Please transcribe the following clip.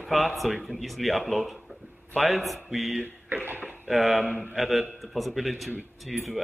Card, so you can easily upload files. We added the possibility to